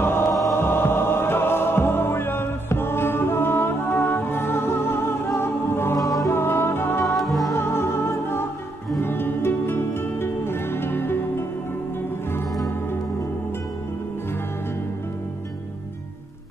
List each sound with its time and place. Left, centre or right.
0.0 s music: left
0.3 s music: centre
0.6 s music: left
7.2 s music: centre
7.5 s music: left